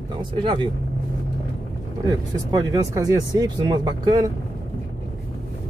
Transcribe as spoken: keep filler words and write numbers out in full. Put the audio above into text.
Então você já viu. Olha, vocês podem ver umas casinhas simples, umas bacanas.